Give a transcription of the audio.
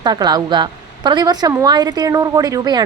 ഉപഭോക്താക്കളാവുക. പ്രതിവർഷം 3800 കോടി രൂപയാണ്.